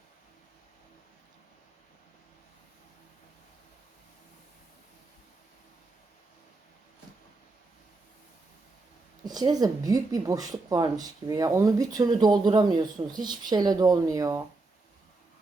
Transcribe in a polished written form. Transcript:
İçinizde büyük bir boşluk varmış gibi ya. Onu bir türlü dolduramıyorsunuz. Hiçbir şeyle dolmuyor.